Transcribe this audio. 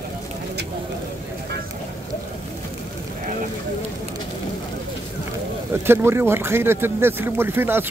تنوريو هاد الخيرات الناس اللي مولفين.